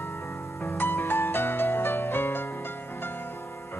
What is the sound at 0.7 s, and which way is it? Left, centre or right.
Music, left.